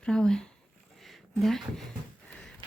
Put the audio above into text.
Правы. Да?